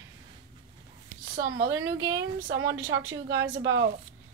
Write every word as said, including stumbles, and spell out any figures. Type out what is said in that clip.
Some other new games I wanted to talk to you guys about.